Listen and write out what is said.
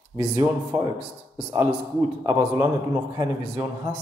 Vision folgst, ist alles gut. Aber solange du noch keine Vision hast,